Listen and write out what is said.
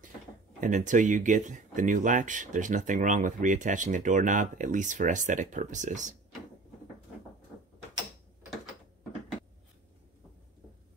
And until you get the new latch, there's nothing wrong with reattaching the doorknob, at least for aesthetic purposes.